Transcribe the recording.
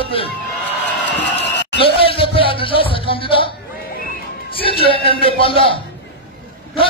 Le RGP a déjà ses candidats. Si tu es indépendant, que